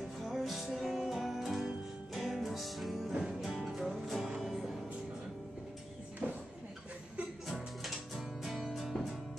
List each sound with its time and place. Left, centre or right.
0.2 s music: centre
6.2 s a sound: right
7.4 s music: centre